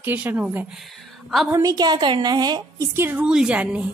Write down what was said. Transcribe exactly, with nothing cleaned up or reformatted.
हो गए। अब हमें क्या करना है, इसके रूल जानने हैं।